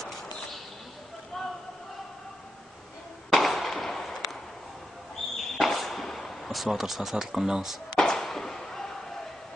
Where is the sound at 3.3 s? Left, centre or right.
Centre.